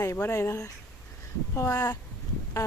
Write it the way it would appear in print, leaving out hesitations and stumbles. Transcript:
บ่ได้นะคะ เพราะว่า